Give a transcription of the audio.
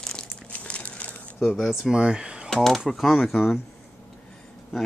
So that's my haul for Comic-Con. I